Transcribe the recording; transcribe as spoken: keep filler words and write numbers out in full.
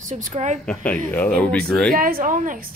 Subscribe. Yeah, that would be great. See you guys all next